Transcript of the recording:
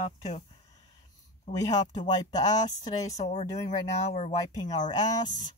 We have to wipe the ass today. So what we're doing right now, we're wiping our ass.